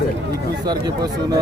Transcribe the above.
21 तारखेपासून.